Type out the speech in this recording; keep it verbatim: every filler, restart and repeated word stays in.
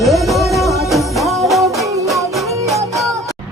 મારા.